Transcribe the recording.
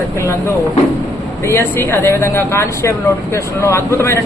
Circle నందు DSC అదేవిధంగా constable నోటిఫికేషన్లో అద్భుతమైన.